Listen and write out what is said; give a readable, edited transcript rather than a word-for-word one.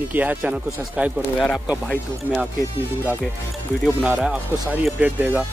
किया है चैनल को सब्सक्राइब करो यार। आपका भाई धूप में आके इतनी दूर आके वीडियो बना रहा है, आपको सारी अपडेट देगा।